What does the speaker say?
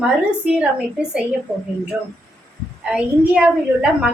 மறுசீரமைப்பு செய்ய போகின்றோம். இந்தியாவில் உள்ள.